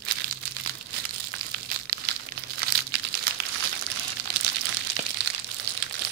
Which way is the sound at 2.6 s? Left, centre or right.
Right.